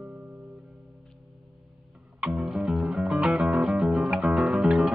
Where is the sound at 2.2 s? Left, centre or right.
Centre.